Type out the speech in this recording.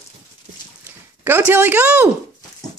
Go, Tilly, go!